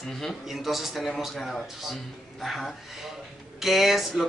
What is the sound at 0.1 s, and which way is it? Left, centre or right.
Speech, centre.